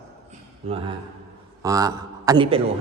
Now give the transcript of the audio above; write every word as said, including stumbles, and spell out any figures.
นะฮะ อ่าอันนี้เป็นโล